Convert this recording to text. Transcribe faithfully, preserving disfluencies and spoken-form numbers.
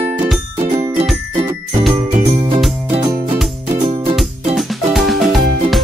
(no speech)